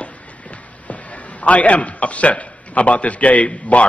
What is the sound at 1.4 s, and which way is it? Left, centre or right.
A man's voice, left.